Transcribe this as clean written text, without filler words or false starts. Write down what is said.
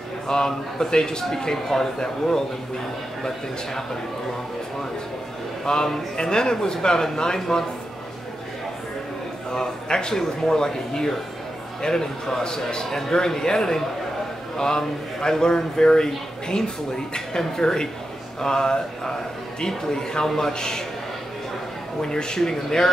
But they just became part of that world, and we let things happen along those lines. And then it was about a 9-month, actually it was more like a year, editing process. And during the editing, I learned very painfully and very deeply how much when you're shooting a narrative.